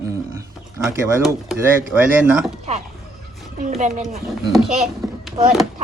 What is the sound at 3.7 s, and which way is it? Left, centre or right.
Speech, right.